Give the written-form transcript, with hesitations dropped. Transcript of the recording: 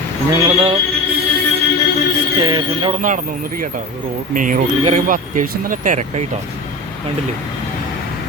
ഞങ്ങളത് സ്റ്റേഷന്റെ അവിടെ നടന്നു വന്നിട്ട് കേട്ടോ. മെയിൻ റോഡിലേക്ക് ഇറങ്ങുമ്പോൾ അത്യാവശ്യം നല്ല തിരക്കായിട്ടോ, കണ്ടില്ലേ?